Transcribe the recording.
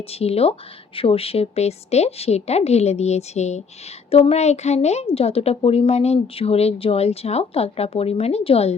ছিল সর্ষের পেস্টে, সেটা ঢেলে দিয়েছে। তোমরা এখানে যতটা পরিমাণে ঝোলের জল চাও ততটা পরিমাণে জল।